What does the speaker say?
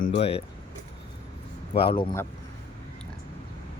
ด้วย วาล์วลมครับ